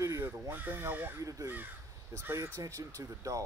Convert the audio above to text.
Video, the one thing I want you to do is pay attention to the dog.